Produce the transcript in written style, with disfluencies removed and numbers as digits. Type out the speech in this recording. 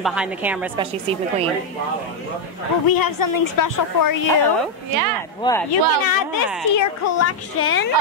Behind the camera, especially Steve McQueen. Well, we have something special for you. Uh-oh. Yeah. What? You can add this to your collection.